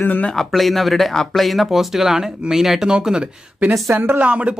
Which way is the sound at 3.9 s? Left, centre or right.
Right.